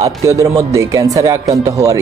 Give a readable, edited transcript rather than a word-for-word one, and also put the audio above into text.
আত্মীয়দের মধ্যে ক্যান্সারে আক্রান্ত হওয়ার।